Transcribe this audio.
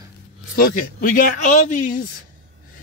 Look it. We got all these.